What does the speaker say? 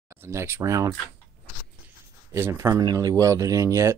The next round isn't permanently welded in yet.